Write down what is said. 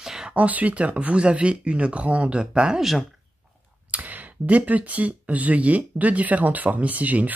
Ensuite, vous avez une grande page, des petits œillets de différentes formes. Ici, j'ai une